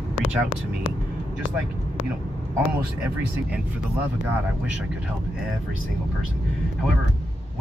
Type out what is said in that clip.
Reach out to me, just like, you know, almost every single, and for the love of God, I wish I could help every single person. However,